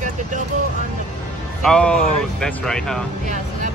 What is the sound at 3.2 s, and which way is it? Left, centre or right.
Speech, right.